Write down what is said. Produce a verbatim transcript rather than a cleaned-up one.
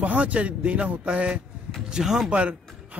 वहाँ देना होता है जहाँ पर।